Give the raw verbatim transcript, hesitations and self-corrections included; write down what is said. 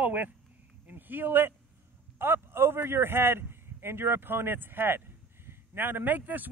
With and heel it up over your head and your opponent's head. Now to make this